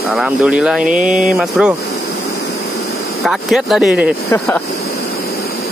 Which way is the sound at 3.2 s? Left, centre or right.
Centre.